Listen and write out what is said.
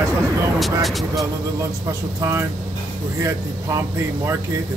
How's it going? We're back with another lunch special time. We're here at the Pompeii Market in